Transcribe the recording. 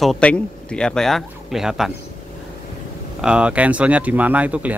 Shooting di RTA kelihatan. Cancelnya di mana itu kelihatan.